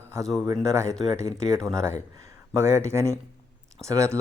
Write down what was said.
हा जो वेंडर आहे तो या ठिकाणी क्रिएट होणार आहे. बघा, या ठिकाणी सगळ्यात.